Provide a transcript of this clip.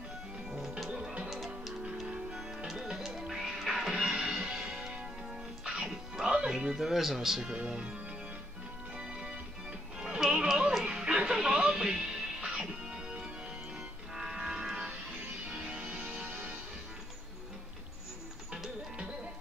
Maybe there isn't a secret room.